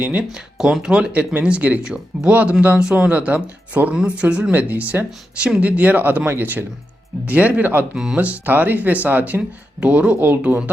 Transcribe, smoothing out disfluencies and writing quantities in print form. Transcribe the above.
Kontrol etmeniz gerekiyor. Bu adımdan sonra da sorununuz çözülmediyse şimdi diğer adıma geçelim. Diğer bir adımımız tarih ve saatin doğru olduğunda.